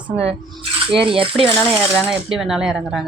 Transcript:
பசங்க ஏறி எப்படி வேணாலும் ஏறுறாங்க, எப்படி வேணாலும் இறங்குறாங்க.